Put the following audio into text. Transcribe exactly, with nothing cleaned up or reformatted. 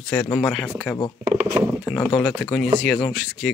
Jedną marchewkę, bo te na dole tego nie zjedzą wszystkiego.